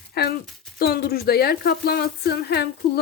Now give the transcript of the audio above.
Hem dondurucuda yer kaplamasın hem